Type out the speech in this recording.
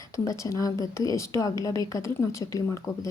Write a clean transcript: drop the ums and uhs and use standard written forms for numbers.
ತುಂಬ ಚೆನ್ನಾಗಿ ಬಂತು. ಎಷ್ಟು ಅಗಲ ಬೇಕಾದರೂ ನಾವು ಚಕ್ಲಿ ಮಾಡ್ಕೋಬೋದು.